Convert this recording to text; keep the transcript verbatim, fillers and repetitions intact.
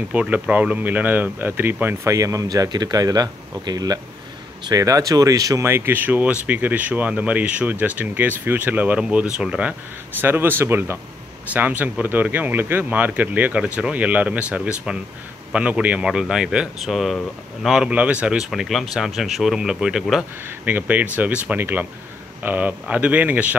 போர்ட்டில் ப்ராப்ளம் இல்லைன்னா three point five mm jack இருக்கா இதில்? ஓகே, இல்லை. ஸோ ஏதாச்சும் ஒரு இஷ்யூ, மைக் இஷ்யூவோ ஸ்பீக்கர் இஷ்யூவோ அந்த மாதிரி issue just in case ஃப்யூச்சரில் வரும்போது சொல்கிறேன். சர்வீசபிள் தான். சாம்சங் பொறுத்த வரைக்கும் உங்களுக்கு மார்க்கெட்லேயே கிடச்சிரும். எல்லாருமே சர்வீஸ் பண் பண்ணக்கூடிய மாடல் தான் இது. ஸோ நார்மலாகவே சர்வீஸ் பண்ணிக்கலாம். சாம்சங் ஷோரூமில் போய்ட்டு கூட நீங்கள் பெய்ட் சர்வீஸ் பண்ணிக்கலாம். அதுவே நீங்கள்.